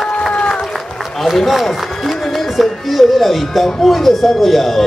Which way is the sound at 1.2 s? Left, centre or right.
Centre.